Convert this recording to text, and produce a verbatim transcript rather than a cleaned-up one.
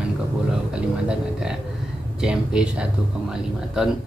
Ke Pulau Kalimantan ada C M B satu koma lima ton.